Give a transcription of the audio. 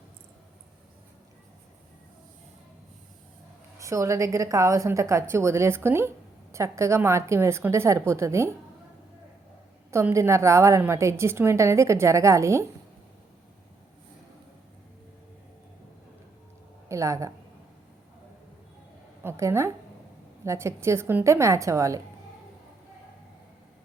Shoulder దగ్గర కావాల్సినంత ఖర్చు వదిలేసుకుని చక్కగా మార్కింగ్ వేసుకుంటే సరిపోతుంది. 9.5 రావాలన్నమాట. అడ్జస్ట్మెంట్ అనేది ఇక్కడ జరగాలి ఇలాగా. ఓకేనా? ఇలా చెక్ చేసుకుంటే మ్యాచ్ అవ్వాలి.